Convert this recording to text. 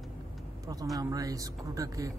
প্রথমে আমরা এই স্ক্রুটাকে